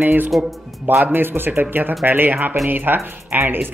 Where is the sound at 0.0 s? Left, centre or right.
Right.